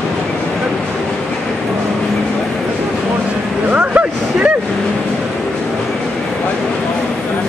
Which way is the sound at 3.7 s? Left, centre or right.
Right.